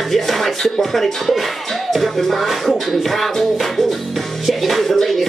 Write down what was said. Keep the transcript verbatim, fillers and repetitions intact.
Just might sip a hundred proof. Jump in my coupe and drive off the roof. Check it, here's the latest.